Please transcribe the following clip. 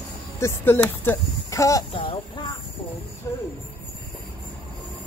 This is the lift at Kirkdale, platform 2.